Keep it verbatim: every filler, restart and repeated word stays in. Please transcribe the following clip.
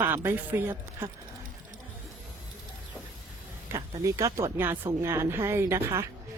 ป่าไม่เฟียบค่ะ ค่ะ ตอนนี้ก็ตรวจงานส่งงานให้นะคะ